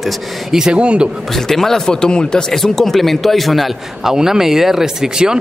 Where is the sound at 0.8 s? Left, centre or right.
Right.